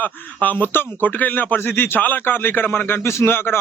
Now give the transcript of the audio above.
మొత్తం కొట్టుకెళ్ళిన పరిస్థితి. చాలా కార్లు ఇక్కడ మనకు కనిపిస్తుంది. అక్కడ.